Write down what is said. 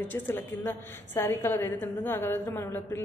ఇచ్చేసి ఇలా కింద శారీ కలర్ ఏదైతే ఉంటుందో ఆ కలర్ మనం ఇలా.